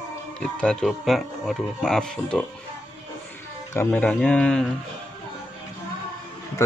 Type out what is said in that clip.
Kita coba, waduh maaf untuk kameranya. Kita